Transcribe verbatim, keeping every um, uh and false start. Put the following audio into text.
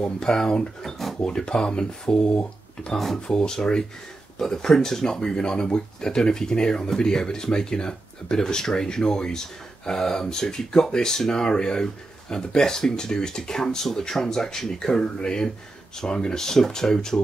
One pound or department four, department four, sorry. But the printer's not moving on, and we, I don't know if you can hear it on the video, but it's making a, a bit of a strange noise. Um, so if you've got this scenario, uh, the best thing to do is to cancel the transaction you're currently in. So I'm gonna subtotal.